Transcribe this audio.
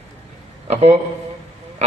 അപ്പോ.